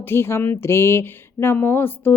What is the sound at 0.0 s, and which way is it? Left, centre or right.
A woman's voice, left.